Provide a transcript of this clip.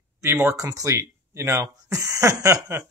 Be more complete, you know?